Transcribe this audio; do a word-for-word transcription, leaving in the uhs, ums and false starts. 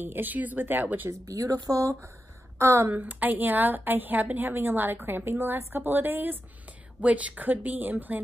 Issues with that, which is beautiful. Um, I am, I have been having a lot of cramping the last couple of days, which could be implant.